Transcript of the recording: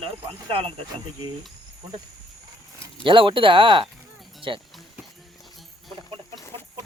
எல்லாரும் வந்துட்டாலும் சந்தைக்கு. கொண்டு. எல்லாம் ஒட்டுதா? சரி. கொண்ட கொண்ட கொண்ட கொண்ட.